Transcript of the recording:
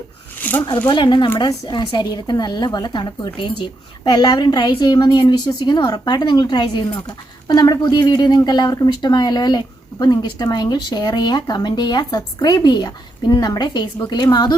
അപ്പം അതുപോലെ തന്നെ നമ്മുടെ ശരീരത്തിന് നല്ലപോലെ തണുപ്പ് കിട്ടുകയും ചെയ്യും. അപ്പോൾ എല്ലാവരും ട്രൈ ചെയ്യുമെന്ന് ഞാൻ വിശ്വസിക്കുന്നു. ഉറപ്പായിട്ട് നിങ്ങൾ ട്രൈ ചെയ്ത് നോക്കുക. അപ്പോൾ നമ്മുടെ പുതിയ വീഡിയോ നിങ്ങൾക്ക് എല്ലാവർക്കും ഇഷ്ടമായല്ലോ അല്ലേ? അപ്പോൾ നിങ്ങൾക്ക് ഇഷ്ടമായെങ്കിൽ ഷെയർ ചെയ്യുക, കമൻറ്റ് ചെയ്യുക, സബ്സ്ക്രൈബ് ചെയ്യുക. പിന്നെ നമ്മുടെ ഫേസ്ബുക്കിലെ മാധു.